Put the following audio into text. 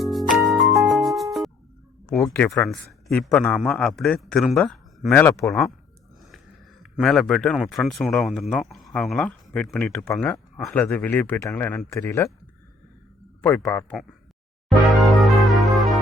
Okay friends, இப்போ நாம் அப்படியே திரும்ப மேலே போகலாம். மேலே போய்ட்டு நம்ம ஃப்ரெண்ட்ஸும் கூட வந்திருந்தோம். அவங்களாம் வெயிட் பண்ணிகிட்டு இருப்பாங்க, அல்லது வெளியே போயிட்டாங்களா என்னென்னு தெரியல. போய் பார்ப்போம்.